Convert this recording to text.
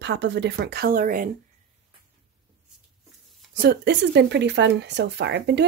pop of a different color in. So this has been pretty fun so far. I've been doing